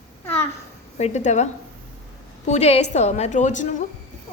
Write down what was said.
పెట్టుతావా? పూజ చేస్తావా మరి రోజు నువ్వు?